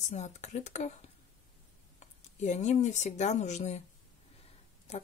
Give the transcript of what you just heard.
На открытках. И они мне всегда нужны. Так.